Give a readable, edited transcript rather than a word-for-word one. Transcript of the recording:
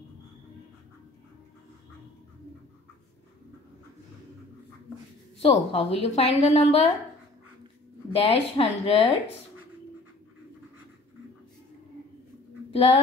So how will you find the number? Dash hundreds plus